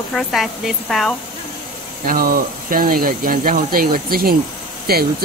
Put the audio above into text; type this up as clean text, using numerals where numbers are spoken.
Process this file. 然后选择一个，然后这一个执行载入。